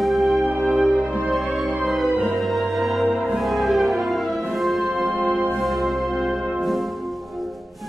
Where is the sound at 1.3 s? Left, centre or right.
Centre.